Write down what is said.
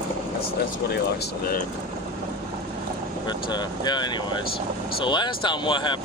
That's what he likes to do. But yeah, anyways. So last time what happened